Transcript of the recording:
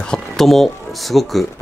ハットもすごく。